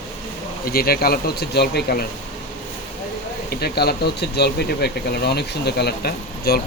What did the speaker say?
এই যে এটার কালারটা হচ্ছে জলপাই কালার, এটার কালারটা হচ্ছে জলপাই টাইপের একটা কালার, অনেক সুন্দর কালারটা জলপাই।